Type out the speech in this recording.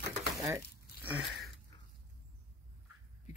Đấy.